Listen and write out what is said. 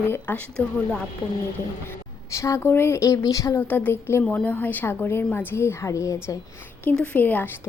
আসতে হলো আপন নীড়ে। সাগরের এই বিশালতা দেখলে মনে হয় সাগরের মাঝেই হারিয়ে যায়, কিন্তু ফিরে আসতে।